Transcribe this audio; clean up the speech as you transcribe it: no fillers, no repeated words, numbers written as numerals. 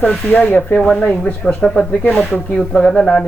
SLCಯ FA 1 English ಪ್ರಶ್ನೆ ಪತ್ರಿಕೆ ಮತ್ತು ಕೀ ಉತ್ತರಗಳನ್ನು ನಾನು.